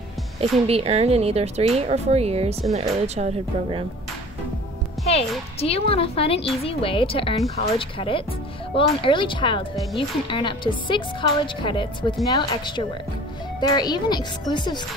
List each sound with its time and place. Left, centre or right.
0.4 s speech: right
5.6 s a woman's voice: left